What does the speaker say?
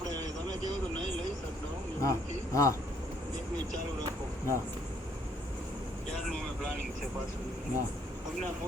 તમે કહો તો નહીં લઈ શકતો. હા. એક મિનિટ ચાલુ રાખો. હા. ક્યારનું અમે પ્લાનિંગ છે પાછું. હા. તમને.